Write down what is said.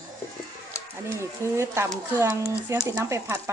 อันนี้คือตำเครื่องเสียสินำไปผัดปลา